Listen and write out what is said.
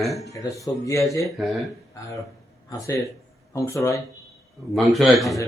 একটা সবজি আছে। হ্যাঁ। আর হাঁসের মাংস রয়। মাংস আছে। হাঁসের।